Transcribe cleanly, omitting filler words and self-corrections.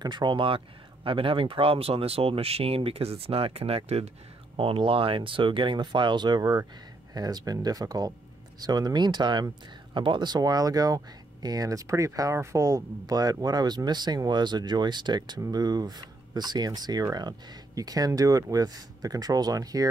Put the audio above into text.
ControlMach. I've been having problems on this old machine because it's not connected online, so getting the files over has been difficult. So in the meantime, I bought this a while ago and it's pretty powerful, but what I was missing was a joystick to move the CNC around. You can do it with the controls on here.